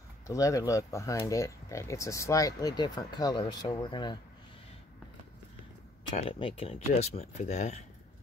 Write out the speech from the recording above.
The leather look behind it. It's a slightly different color, so we're gonna try to make an adjustment for that.